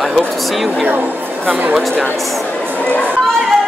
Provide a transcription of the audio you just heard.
I hope to see you here. Come and watch dance.